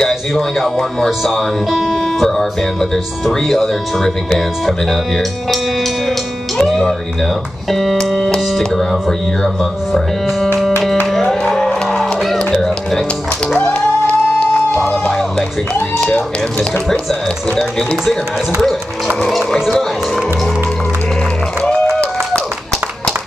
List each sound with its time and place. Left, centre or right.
0.0 s speech: centre
6.6 s music: centre
7.7 s speech: centre
11.1 s music: centre
13.6 s music: left
14.8 s music: centre
17.1 s speech: centre
19.2 s speech: centre